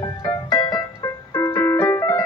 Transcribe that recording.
(no speech)